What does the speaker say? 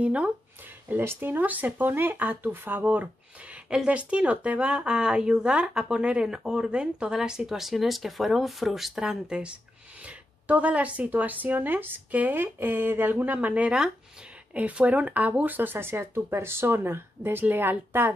El destino se pone a tu favor. El destino te va a ayudar a poner en orden todas las situaciones que fueron frustrantes, todas las situaciones que de alguna manera fueron abusos hacia tu persona, deslealtades.